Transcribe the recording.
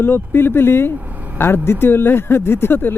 হলো পিলপিলি, আর দ্বিতীয়ত হলো।